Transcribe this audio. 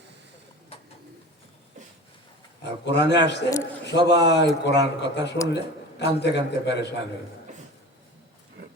আর কোরআনে আসছে সবাই কোরআন কথা শুনলে কানতে কানতে পেরেশান হয়ে যায়।